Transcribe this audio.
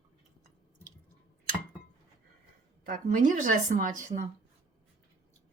Так, мені вже смачно.